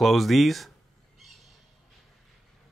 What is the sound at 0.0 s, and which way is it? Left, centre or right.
Speech, centre.